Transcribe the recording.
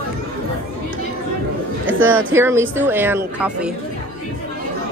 It's a tiramisu and coffee.